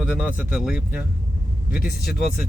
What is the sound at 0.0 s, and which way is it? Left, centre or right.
Speech, centre.